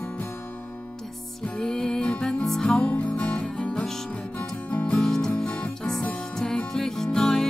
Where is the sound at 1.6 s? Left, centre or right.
Centre.